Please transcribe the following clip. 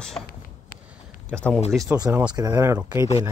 Ya estamos listos, nada más que le den el ok de la